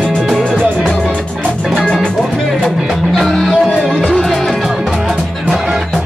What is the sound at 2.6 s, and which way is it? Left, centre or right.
Music, centre.